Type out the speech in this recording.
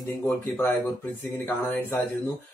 Indian goal കീപ്പറായ Gurpreet സിംഗിന് കാണാനായിട്ട് സാധിച്ചിരുന്നു.